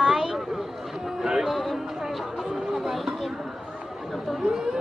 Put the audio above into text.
I because I give.